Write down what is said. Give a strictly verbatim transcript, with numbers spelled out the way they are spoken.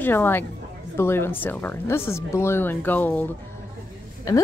I like blue and silver. This is blue and gold. And this